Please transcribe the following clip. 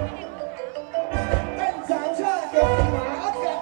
เต้นสามชาติกับหมากัด